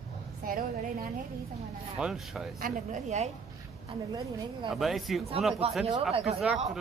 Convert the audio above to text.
Xẻ đôi vào đây là ăn hết đi, xong rồi là Voll scheiße. Ăn được nữa thì ấy. Ăn được nữa thì lấy cái Aber ist sie hundertprozentig abgesagt oder?